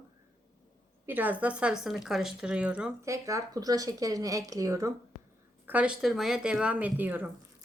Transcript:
Biraz da sarısını karıştırıyorum. Tekrar pudra şekerini ekliyorum. Karıştırmaya devam ediyorum.